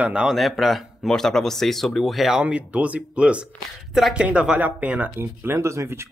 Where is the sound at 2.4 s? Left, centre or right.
Right.